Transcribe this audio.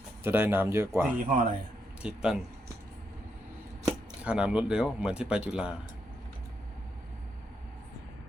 จะได้น้ำเยอะกว่า นี่ยี่ห้ออะไร ทิตันค่าน้ำลดเร็วเหมือนที่ไปจุฬา